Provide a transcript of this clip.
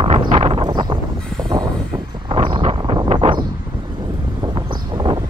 (no speech)